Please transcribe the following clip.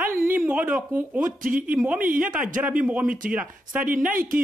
Hali ni mɔgɔ dɔ ko o tigi, mɔgɔ min i ye ka jarabi mɔgɔ min tigi la, c'est à dire n'a y'i k'i.